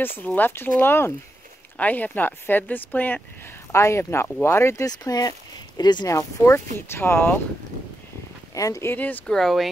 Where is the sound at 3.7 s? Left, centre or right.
Left.